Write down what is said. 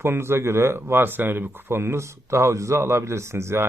Kuponunuza göre varsa öyle bir kuponunuz daha ucuza alabilirsiniz. Yani.